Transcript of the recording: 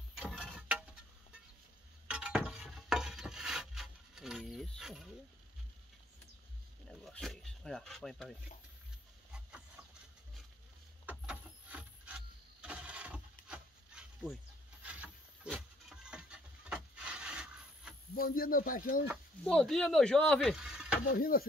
Isso, olha. O negócio é isso. Olha, põe pra ver. Oi. Oi. Bom dia, meu patrão. Bom dia, meu jovem. Tá bom, você?